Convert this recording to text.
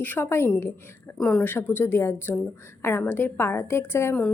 সবাই মিলে মনসা পুজো দেওয়ার জন্য। আর আমাদের পাড়াতে এক জায়গায়।